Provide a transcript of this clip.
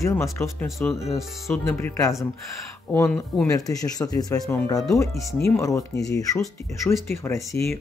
Московским судным приказом. Он умер в 1638 году, и с ним род князей Шуйских в России.